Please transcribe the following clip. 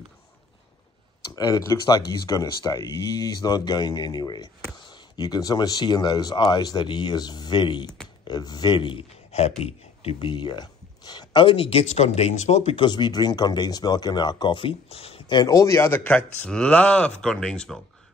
And it looks like he's going to stay. He's not going anywhere. You can somewhere see in those eyes that he is very, very happy to be here. Oh, and he gets condensed milk because we drink condensed milk in our coffee. And all the other cats love condensed milk.